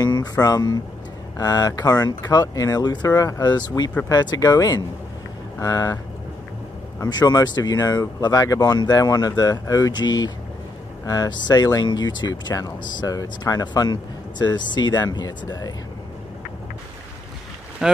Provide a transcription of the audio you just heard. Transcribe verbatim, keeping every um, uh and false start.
From uh, Current Cut in Eleuthera as we prepare to go in. Uh, I'm sure most of you know La Vagabonde, they're one of the O G uh, sailing YouTube channels, so it's kind of fun to see them here today.